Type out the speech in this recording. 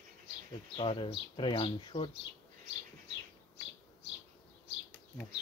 Cred că are 3 anișori. Nu.